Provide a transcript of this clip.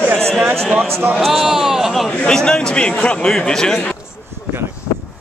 Yeah, Snatch, Lock, Stock. Oh! He's known to be in crap movies, yeah?